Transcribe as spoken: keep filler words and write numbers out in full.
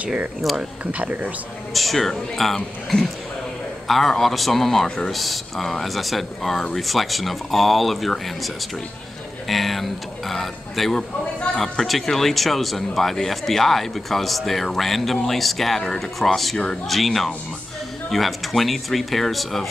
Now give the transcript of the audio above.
Your, your competitors? Sure. Um, our autosomal markers, uh, as I said, are a reflection of all of your ancestry. And uh, they were uh, particularly chosen by the F B I because they're randomly scattered across your genome. You have twenty-three pairs of